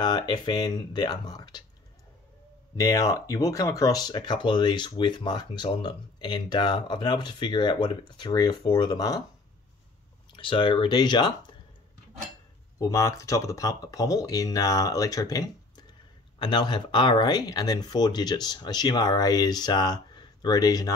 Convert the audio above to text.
FN, they're unmarked. Now, you will come across a couple of these with markings on them, and I've been able to figure out what 3 or 4 of them are. So Rhodesia will mark the top of the pommel in electropen, and they'll have RA and then 4 digits. I assume RA is the Rhodesian